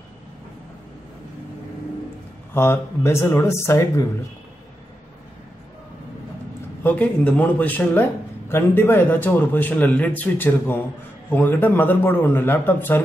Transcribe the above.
R பெசலோட side வியூவில் இருக்கும். Okay, இந்த மூணு பொசிஷனில் கண்டிப்பாக ஏதாச்சும் ஒரு பொசிஷனில் லிட் ஸ்விட்ச் இருக்கும். உங்ககிட்ட மதர் போர்டு ஒன்று லேப்டாப்.